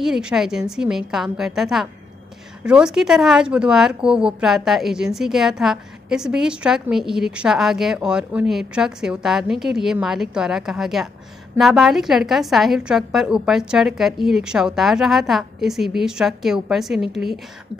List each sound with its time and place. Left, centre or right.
0.0 s speech: centre